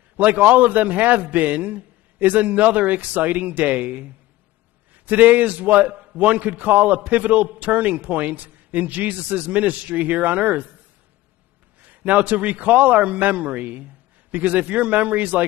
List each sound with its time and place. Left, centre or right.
0.2 s a man's voice: right
11.8 s a man's voice: right